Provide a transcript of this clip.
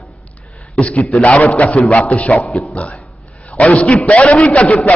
इसकी तिलावत का फिर वाकई शौक कितना है और इसकी पैरवी का कितना।